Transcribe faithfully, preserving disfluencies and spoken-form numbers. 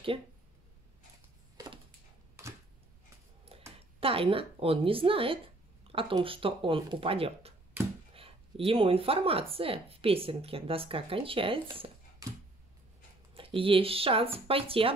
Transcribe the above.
Тайна, он не знает о том, что он упадет. Ему информация в песенке «Доска кончается». Есть шанс пойти.